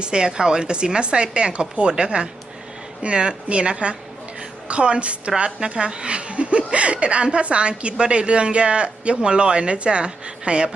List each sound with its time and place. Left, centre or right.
0.0 s a woman's voice: centre